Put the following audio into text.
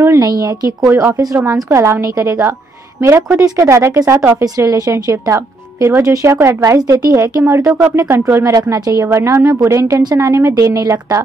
Rule नहीं है कि कोई ऑफिस रोमांस को अलाउ नहीं करेगा। मेरा खुद इसके दादा के साथ ऑफिस रिलेशनशिप था। फिर वो जोशिया को एडवाइस देती है कि मर्दों को अपने कंट्रोल में रखना चाहिए, वरना उनमें बुरे इंटेंशन आने में देर नहीं लगता।